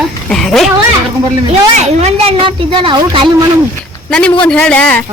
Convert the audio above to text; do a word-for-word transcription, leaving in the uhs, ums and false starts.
ಇನ್ನೊಂದೆರಡು ನೋಟ್ ಇದ್ದಲ್ಲ, ಅವು ಖಾಲಿ ಮಾಡು. ನಾ ನಿಮ್ಗೊಂದು ಹೇಳ.